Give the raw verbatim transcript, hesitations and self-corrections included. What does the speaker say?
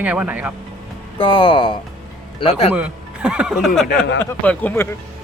ไงว่าไหนครับ ก็ แล้วแต่ เปิดคู่มือ คู่มือเหมือนเดิมครับ เปิดคู่มือ